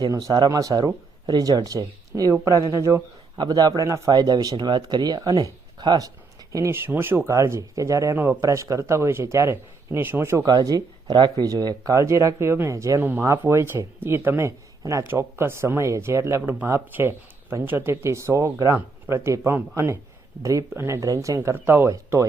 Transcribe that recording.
એનું સારામાં સારું રિઝલ્ટ છે. એ ઉપરાંત એને જો આ બધા આપણે એના ફાયદા વિશેની વાત કરીએ અને ખાસ એની શું શું કાળજી, કે જ્યારે એનો વપરાશ કરતા હોય છે ત્યારે એની શું શું કાળજી રાખવી જોઈએ. કાળજી રાખવી હોય, જેનું માપ હોય છે એ તમે એના ચોક્કસ સમયે, જે એટલે આપણું માપ છે 75થી 100 ગ્રામ પ્રતિ પંપ અને ડ્રીપ અને ડ્રેન્ચિંગ કરતા હોય તો.